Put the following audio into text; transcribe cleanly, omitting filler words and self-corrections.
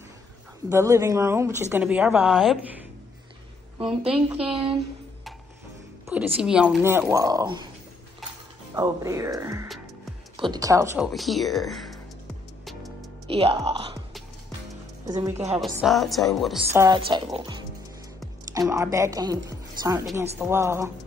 The living room, which is gonna be our vibe. I'm thinking, put the TV on that wall over there. Put the couch over here. Yeah. Because then we can have a side table with a side table. And our back ain't turned against the wall.